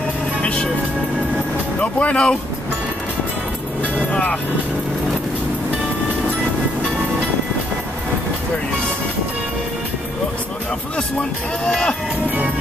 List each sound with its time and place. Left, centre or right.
0.4 s music: left
1.8 s speech: left
4.1 s vehicle: left
11.0 s speech: centre